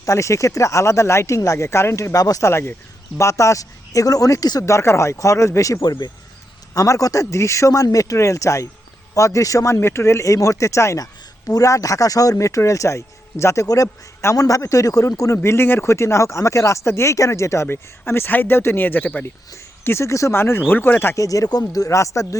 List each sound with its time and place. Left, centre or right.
0.0 s speech: left
2.1 s speech: left
2.5 s speech: left
4.6 s speech: left
5.8 s speech: left
6.7 s speech: left
11.0 s speech: left
15.4 s speech: left
19.8 s speech: left
21.2 s speech: left